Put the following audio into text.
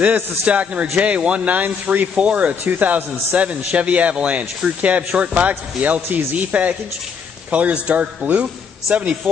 This is stock number J1934, a 2007 Chevy Avalanche crew cab short box with the LTZ package. Color is dark blue, 74.